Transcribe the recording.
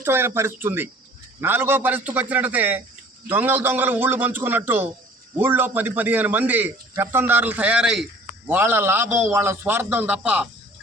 పరిస్థితి ఉంది. నాలుగో పరిస్థితికి వచ్చినట్టయితే దొంగలు దొంగలు ఊళ్ళు పంచుకున్నట్టు ఊళ్ళో 10-15 మంది పెత్తందారులు తయారై వాళ్ళ లాభం వాళ్ళ స్వార్థం తప్ప.